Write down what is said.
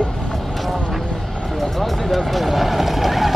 Oh man. Yeah, as long as he does play.